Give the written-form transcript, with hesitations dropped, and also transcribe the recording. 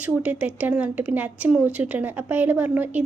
കൂട്ടി തെറ്റാണെന്ന് പറഞ്ഞിട്ട് പിന്നെ അച്ഛൻ മൂർച്ച കിട്ടാണ്. അപ്പോൾ അയാൾ പറഞ്ഞു.